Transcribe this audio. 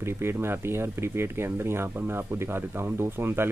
Prepaid में आती है और प्रीपेड के अंदर यहाँ पर मैं आपको दिखा देता हूँ 239।